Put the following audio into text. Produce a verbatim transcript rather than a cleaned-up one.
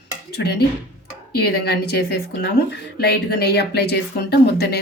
చూడండి, ఈ విధంగా అన్ని చేసేసుకుందాము. లైట్గా నెయ్యి అప్లై చేసుకుంటా ముద్ద.